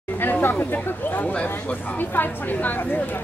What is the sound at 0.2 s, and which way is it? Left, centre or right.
Speech, left.